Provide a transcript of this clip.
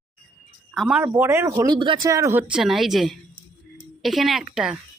আমার বরের হলুদ গাছে আর হচ্ছে না, এই যে এখানে একটা।